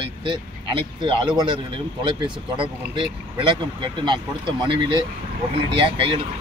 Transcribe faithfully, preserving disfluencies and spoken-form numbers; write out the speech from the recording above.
வைத்து அனைத்து அலுவலர்களையும் தொலைபேசி தொடர்பு கொண்டு விளக்கம் கேட்டு நான் கொடுத்த மனுவிலே உடனடியாக கையெழுத்து.